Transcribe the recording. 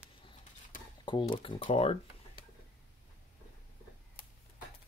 Cool looking card.